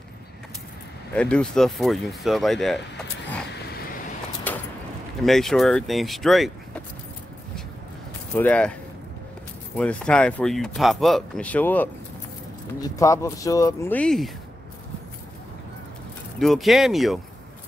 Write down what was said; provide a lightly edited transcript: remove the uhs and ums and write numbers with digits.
And do stuff for you and stuff like that. And make sure everything's straight. So that when it's time for you to pop up and show up, you just pop up, show up, and leave. Do a cameo.